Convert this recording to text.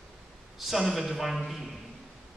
son of a divine being.